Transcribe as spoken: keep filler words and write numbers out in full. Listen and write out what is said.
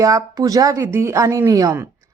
पूजा विधी आणि नियम.